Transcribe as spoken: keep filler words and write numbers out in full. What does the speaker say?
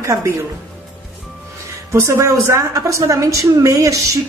Cabelo. Você vai usar aproximadamente meia xícara.